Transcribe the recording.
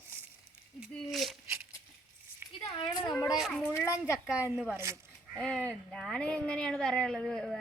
ഇതാണ് നമ്മുടെ മുള്ളൻ ചക്ക എന്ന് പറയും. ഞാൻ എങ്ങനെയാണ് പറയാനുള്ളത്?